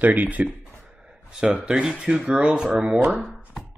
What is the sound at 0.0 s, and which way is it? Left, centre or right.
Speech, right.